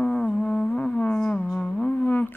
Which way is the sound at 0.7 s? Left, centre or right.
Centre.